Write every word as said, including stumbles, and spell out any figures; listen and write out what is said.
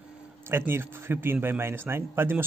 अत नीर fifteen by minus nine. पे दिमो।